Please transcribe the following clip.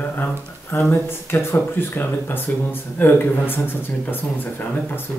1 mètre, 4 fois plus qu'un mètre par seconde, que 25 cm par seconde, ça fait 1 mètre par seconde.